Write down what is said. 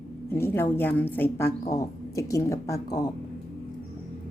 อันนี้เรายำใส่ปลากรอบ จะกินกับปลากรอบ